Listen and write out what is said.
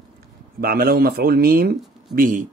يبقى عمله مفعول ميم به.